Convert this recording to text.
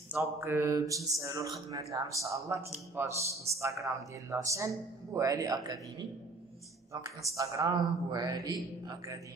Donc باش نسهلوا الخدمة هاد العام ان شاء الله، كاين page انستغرام ديال la chaîne بوعلي أكاديمي. Donc انستغرام بوعلي أكاديمي.